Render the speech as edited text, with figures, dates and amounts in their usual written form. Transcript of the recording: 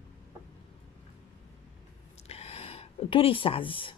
Thurisaz.